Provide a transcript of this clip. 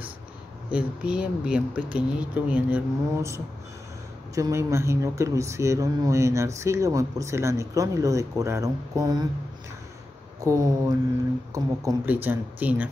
Es bien, bien pequeñito, bien hermoso. Yo me imagino que lo hicieron o en arcilla o en porcelanicrón y lo decoraron como con brillantina.